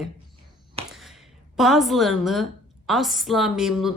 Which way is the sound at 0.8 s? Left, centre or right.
Centre.